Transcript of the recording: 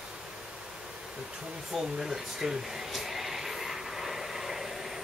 And 24 minutes too.